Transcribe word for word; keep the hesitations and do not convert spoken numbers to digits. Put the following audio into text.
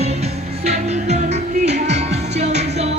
Xuân vẫn đi trong gió.